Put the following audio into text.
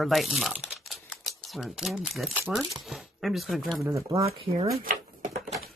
Light and Love. So I'm going to grab this one. I'm just going to grab another block here.